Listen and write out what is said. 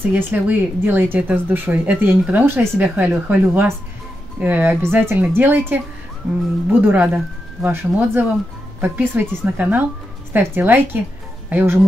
Если вы делаете это с душой. Это я не потому, что я себя хвалю, хвалю вас. Обязательно делайте. Буду рада вашим отзывам. Подписывайтесь на канал, ставьте лайки. А я уже